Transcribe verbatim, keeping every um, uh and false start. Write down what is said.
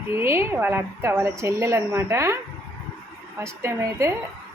వాళ్ళ అక్క, వాళ్ళ చెల్లెలు అనమాట. ఫస్ట్ టైం అయితే.